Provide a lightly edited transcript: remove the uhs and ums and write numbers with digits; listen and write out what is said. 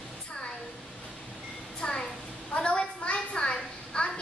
Time. Time. Oh no, it's my time. I'm